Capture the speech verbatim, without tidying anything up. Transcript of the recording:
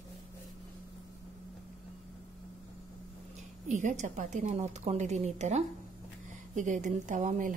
ಈಗ ಚಪಾತಿ ನಾನು ಒತ್ಕೊಂಡಿದ್ದೀನಿ ಈ ಥರ. ಈಗ ಇದನ್ನು ತವಾ ಮೇಲೆ.